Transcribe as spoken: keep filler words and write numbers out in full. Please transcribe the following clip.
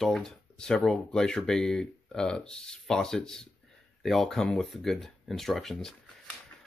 Installed several Glacier Bay uh, faucets. They all come with good instructions.